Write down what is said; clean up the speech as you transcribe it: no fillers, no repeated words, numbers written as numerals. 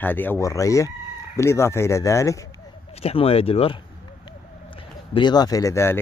هذه أول رية. بالإضافة إلى ذلك افتح موية دلور. بالإضافة إلى ذلك.